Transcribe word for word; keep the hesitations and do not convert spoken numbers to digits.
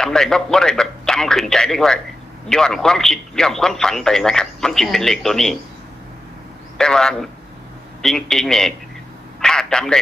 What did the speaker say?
ำได้แบบว่าได้แบบจำขึ้นใจเรียกว่าย้อนความคิดย้อนความฝันไปนะครับ มันสิเป็นเลขตัวนี้ แต่ว่าจริงๆเนี่ย ถ้าจำได้